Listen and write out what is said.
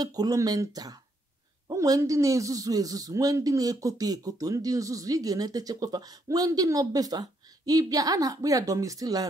Na-ekolo mental. O nwee ndị na-ezuzu ezuzu, nwee ndị na-ekoto ekoto, ndị nzuzu ị ga-enetechekwafa, nwee ndị nọ befa ịbịa, a na-akpọ ya domiciliary.